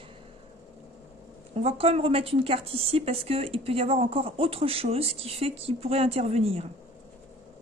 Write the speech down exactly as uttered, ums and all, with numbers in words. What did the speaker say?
On va quand même remettre une carte ici parce qu'il peut y avoir encore autre chose qui fait qu'il pourrait intervenir.